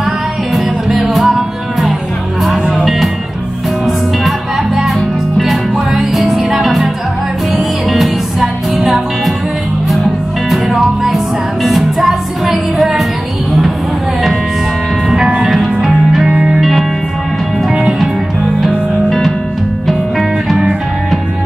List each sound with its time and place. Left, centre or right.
0.6 s music: centre
5.4 s music: centre
10.5 s music: centre
15.2 s music: centre
17.6 s music: centre
19.0 s music: centre